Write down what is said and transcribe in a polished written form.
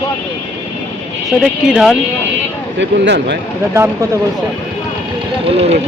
সেটা কি ধান? কোন ধান ভাই? এটার দাম কত বলছে? 1500।